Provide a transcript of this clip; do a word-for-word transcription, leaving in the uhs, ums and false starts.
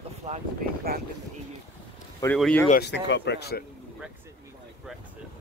The flags being banned in the E U. What do, what do you guys think about Brexit? Brexit means Brexit.